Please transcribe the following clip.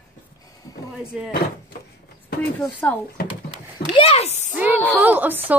What is it? Spoonful of salt. Yes! Spoonful of salt.